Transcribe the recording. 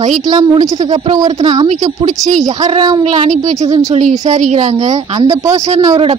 ஃபைட்லாம் முடிஞ்சதுக்கு அப்புறம் ஒருத்தனை அமைக்க பிடிச்சி யாரா உங்களை அனுப்பி வச்சதுன்னு சொல்லி விசாரிக்கிறாங்க. அந்த பர்சன் அவரோட